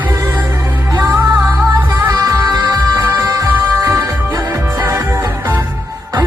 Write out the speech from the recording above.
여자.